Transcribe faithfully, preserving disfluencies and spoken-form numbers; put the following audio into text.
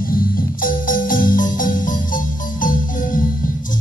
(no speech)